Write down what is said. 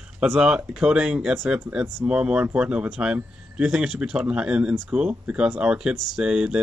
But so coding, it's more and more important over time. Do you think it should be taught in school? Because our kids, they